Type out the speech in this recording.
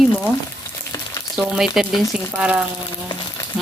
Mo. So, may tendency parang